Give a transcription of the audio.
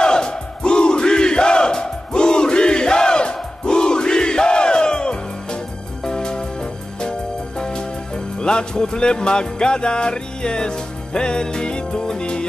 გურია! გურია! გურია! ლანჩხუთლებმა გადარიეს მთელი დუნია.